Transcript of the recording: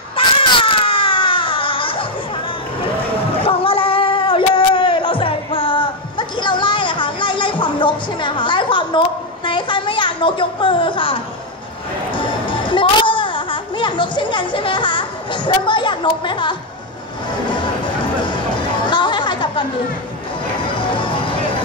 ตา กล่องมาแล้ว เย้ เราแซงมา เมื่อกี้เราไล่เลยคะไล่ความนกใช่ไหมคะ ไล่ความนกไหนใครไม่อยากนกยกมือค่ะ member เหรอคะไม่อยากนกเช่นกันใช่ไหมคะ member อยากนกไหมคะ เราให้ใครจับก่อนดี